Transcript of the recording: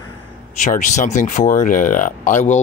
charge something for it. I will.